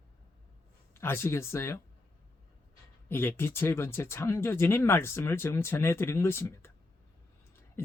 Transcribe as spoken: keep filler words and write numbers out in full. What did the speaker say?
아시겠어요? 이게 빛의 본체 창조주님 말씀을 지금 전해드린 것입니다.